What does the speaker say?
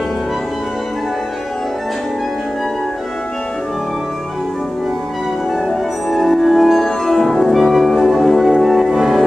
(no speech)